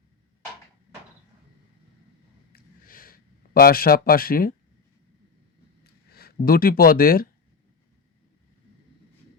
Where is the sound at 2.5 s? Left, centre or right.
Left.